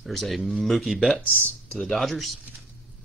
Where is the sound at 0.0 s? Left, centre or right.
Centre.